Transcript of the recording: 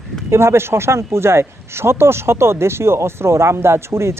এভাবে শ্মশান পূজায় শত শত দেশীয় অস্ত্র, রামদা, ছুরি,